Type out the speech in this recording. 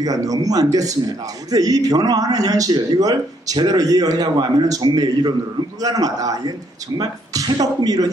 너무 안 됐습니다. 그래서 이 변화하는 현실, 이걸 제대로 이해하려고 하면 종래 이론으로는 불가능하다. 이건 정말 탈바꿈 이론이.